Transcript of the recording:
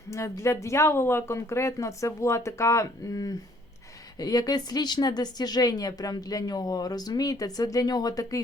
Для дьявола конкретно це була така якесь личное достижение прям для нього, розумієте? Це для нього такий.